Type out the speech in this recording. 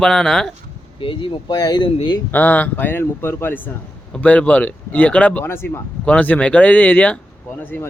Banana? KG 35 ఉంది. Final 30 రూపాయలు ఇస్తాను. 30 రూపాయలు. ఇది ఎక్కడ? కోనసీమ. కోనసీమ. ఎక్కడ ఇది ఏరియా? కోనసీమ.